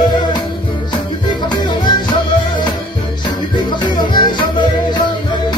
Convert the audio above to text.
Tu piqueras plus jamais, jamais. Tu piqueras plus jamais, jamais, jamais.